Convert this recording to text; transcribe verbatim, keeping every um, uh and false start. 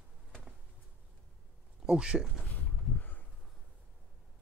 Oh shit.